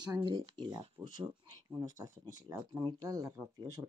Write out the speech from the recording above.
Sangre y la puso en unos tazones y la otra mitad la roció sobre.